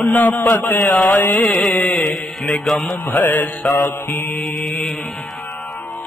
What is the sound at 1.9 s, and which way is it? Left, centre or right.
Music, centre.